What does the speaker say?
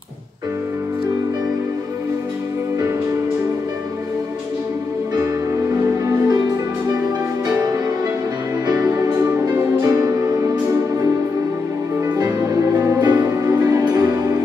(no speech)